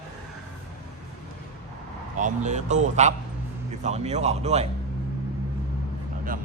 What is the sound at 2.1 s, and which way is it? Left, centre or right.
Speech, right.